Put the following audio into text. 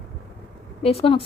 వేసుకొని.